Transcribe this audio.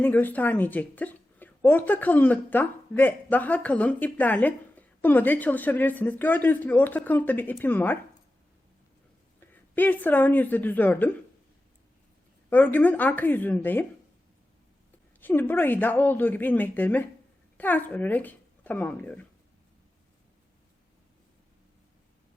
Göstermeyecektir. Orta kalınlıkta ve daha kalın iplerle bu modeli çalışabilirsiniz. Gördüğünüz gibi orta kalınlıkta bir ipim var. Bir sıra ön yüzde düz ördüm. Örgümün arka yüzündeyim. Şimdi burayı da olduğu gibi ilmeklerimi ters örerek tamamlıyorum.